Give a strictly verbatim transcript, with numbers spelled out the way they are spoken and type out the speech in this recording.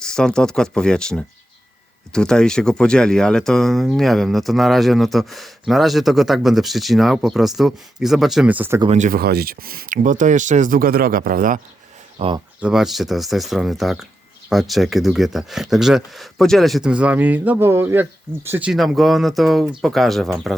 Stąd odkład powietrzny. Tutaj się go podzieli, ale to nie wiem, no to na razie, no to na razie to go tak będę przycinał po prostu i zobaczymy, co z tego będzie wychodzić. Bo to jeszcze jest długa droga, prawda? O, zobaczcie to z tej strony, tak. Patrzcie, jakie długie te. Także podzielę się tym z wami, no bo jak przycinam go, no to pokażę wam, prawda?